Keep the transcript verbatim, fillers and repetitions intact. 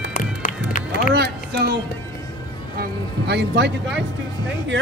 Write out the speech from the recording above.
All right, so um, I invite you guys to stay here.